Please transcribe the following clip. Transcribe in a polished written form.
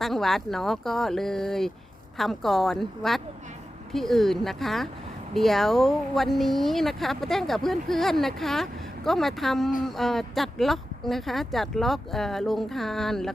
ตั้งวัดเนาะก็เลยทำก่อนวัด ที่อื่นนะคะ เดี๋ยววันนี้นะคะป้าแต้งกับเพื่อนๆนะคะ ก็มาทำจัดล็อกนะคะ จัดล็อกโรงทานแล้ว